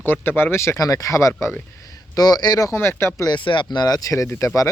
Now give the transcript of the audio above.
করতে পারবে, সেখানে খাবার পাবে। তো এরকম একটা প্লেসে আপনারা ছেড়ে দিতে পারেন।